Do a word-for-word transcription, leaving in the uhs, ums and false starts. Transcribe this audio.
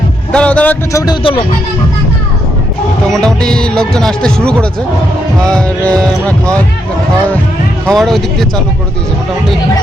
দাঁড়াও দাঁড়াও, একটা ছবি টবি তোলো। তো মোটামুটি লোকজন আসতে শুরু করেছে, আর আমরা খাওয়া খাওয়া খাওয়ার ওই দিক দিয়ে চালু করে দিয়েছে মোটামুটি।